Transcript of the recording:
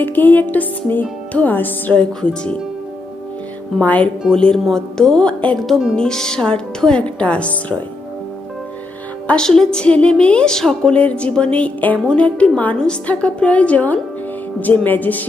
প্রত্যেকেই একটা স্নিগ্ধ আশ্রয় খুঁজি, মায়ের কোলের মতো একদম নিঃস্বার্থ একটা আশ্রয়। আসলে ছেলে মেয়ে সকলের জীবনেই এমন একটি মানুষ থাকা প্রয়োজন যে।